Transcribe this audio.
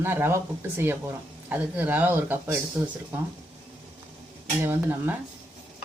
ரவை புட்டு செய்ய போகிறோம். அதுக்கு ரவை ஒரு கப்பை எடுத்து வச்சுருக்கோம். இதை வந்து நம்ம